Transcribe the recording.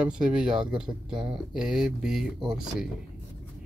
से भी याद कर सकते हैं, ए, बी और सी।